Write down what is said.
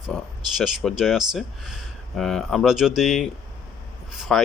শেষ পর্যায়ে আছে। আমরা যদি